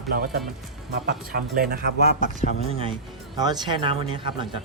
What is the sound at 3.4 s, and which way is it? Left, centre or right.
Speech, centre.